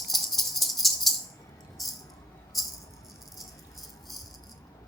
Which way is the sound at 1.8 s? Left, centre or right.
Centre.